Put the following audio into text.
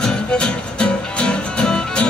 (no speech)